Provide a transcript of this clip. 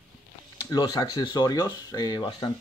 Los accesorios, bastante.